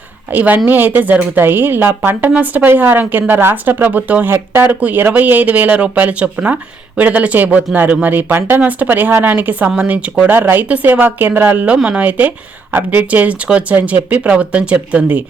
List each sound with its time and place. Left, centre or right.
0.3 s a woman's voice: right